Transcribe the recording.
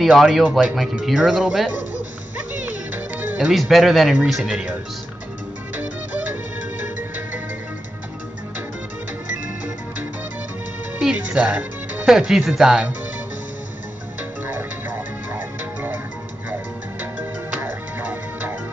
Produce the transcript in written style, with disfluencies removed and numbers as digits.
The audio of like my computer a little bit. At least better than in recent videos. Pizza. Pizza time.